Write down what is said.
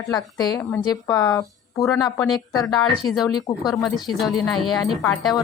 लागते. म्हणजे पुरण आपण एकतर डाळ शिजवली, कुकरमध्ये शिजवली नाही आहे आणि पाट्यावर.